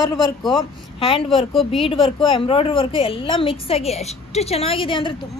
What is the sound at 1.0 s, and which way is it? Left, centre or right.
A woman's voice, centre.